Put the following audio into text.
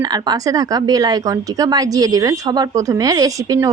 আর পাশে থাকা বেল আইকনটিকে বাজিয়ে দেবেন সবার প্রথমে রেসিপি।